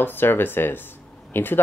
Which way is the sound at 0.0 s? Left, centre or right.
Left.